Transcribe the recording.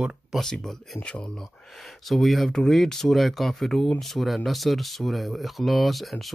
Possible, inshallah. So we have to read Surah Kafiroon, Surah Nasr, Surah Ikhlas and